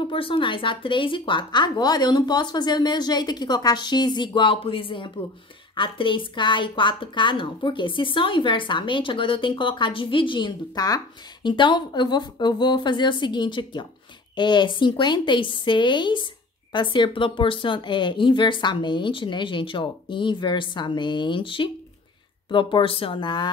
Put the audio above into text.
Proporcionais a 3 e 4. Agora, eu não posso fazer o mesmo jeito aqui, colocar x igual, por exemplo, a 3K e 4K, não. Porque se são inversamente, agora eu tenho que colocar dividindo, tá? Então, eu vou fazer o seguinte aqui, ó. É 56 para ser proporcional, inversamente, né, gente, ó, inversamente proporcional.